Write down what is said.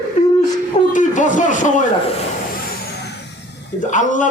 30 কোটি বছর সময় লাগে। কিন্তু আল্লাহ।